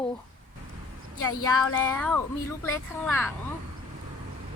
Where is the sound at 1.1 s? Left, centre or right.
Left.